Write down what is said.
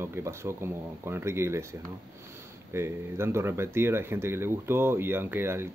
Lo que pasó como con Enrique Iglesias, ¿no? Tanto repetir, hay gente que le gustó y aunque al